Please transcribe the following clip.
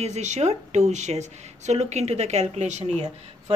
Is issued 2 shares. So look into the calculation here. For